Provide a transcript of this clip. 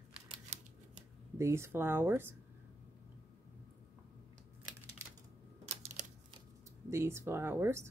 These flowers. These flowers.